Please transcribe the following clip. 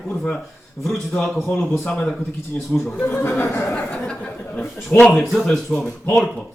Kurwa, wróć do alkoholu, bo same narkotyki ci nie służą. Człowiek, co to jest człowiek? Pol Pot.